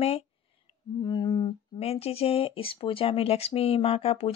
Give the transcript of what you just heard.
में मेन चीज़ है इस पूजा में लक्ष्मी माँ का पूजा।